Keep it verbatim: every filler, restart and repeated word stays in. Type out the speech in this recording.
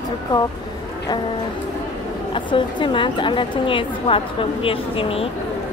Tylko e, asortyment, ale to nie jest łatwe, uwierzcie mi.